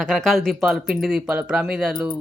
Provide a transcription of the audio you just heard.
రకరకాల దీపాలు, పిండి దీపాలు, ప్రమిదలు.